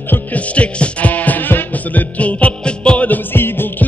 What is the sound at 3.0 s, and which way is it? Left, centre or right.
Music, left.